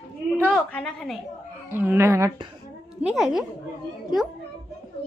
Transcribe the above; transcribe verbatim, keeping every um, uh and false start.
उठो, खाना खाने। नहीं। नहीं खाएंगे? क्यों?